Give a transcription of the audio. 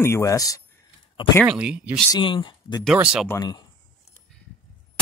In the U.S., apparently you're seeing the Duracell bunny.